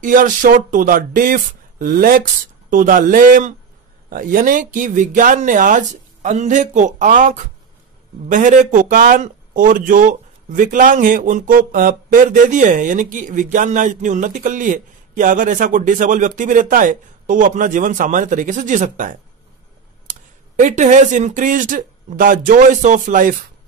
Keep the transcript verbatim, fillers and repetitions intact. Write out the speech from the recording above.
Earshot to the deaf, legs to the lame. यानी कि विज्ञान ने आज अंधे को आंख, बहरे को कान और जो विकलांग है उनको पैर दे दिए हैं। यानी कि विज्ञान ने आज इतनी उन्नति कर ली है कि अगर ऐसा कोई डिसेबल व्यक्ति भी रहता है तो वो अपना जीवन सामान्य तरीके से जी सकता है। It has increased the joys of life.